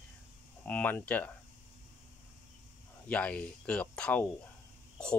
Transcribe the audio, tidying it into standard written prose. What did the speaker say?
มันจะ ใหญ่เกือบเท่า โค